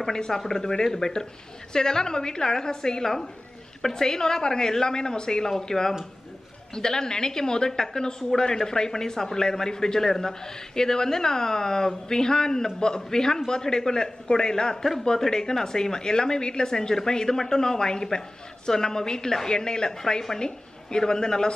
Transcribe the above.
பண்ணி சாப்பிட்றத விட இது பெட்டர். ஸோ இதெல்லாம் நம்ம வீட்டில் அழகாக செய்யலாம். பட் செய்யணும்னா பாருங்கள், எல்லாமே நம்ம செய்யலாம், ஓகேவா? இதெல்லாம் நினைக்கும் போது டக்குன்னு சூடாக ரெண்டு ஃப்ரை பண்ணி சாப்பிடலாம். இது மாதிரி ஃப்ரிட்ஜில் இருந்தால். இது வந்து நான் விஹான் பர்த்டேக்குள்ள கூட இல்லை, அத்தர் பர்த்டேக்கு நான் செய்வேன். எல்லாமே வீட்டில் செஞ்சுருப்பேன், இது மட்டும் நான் வாங்கிப்பேன். ஸோ நம்ம வீட்டில் எண்ணெயில் ஃப்ரை பண்ணி இது வந்து நல்லா.